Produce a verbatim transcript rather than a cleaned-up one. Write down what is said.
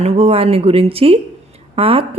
అనుభవాన్ని గురించి ఆత్మ.